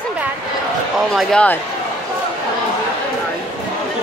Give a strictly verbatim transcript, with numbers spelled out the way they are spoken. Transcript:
Oh my God.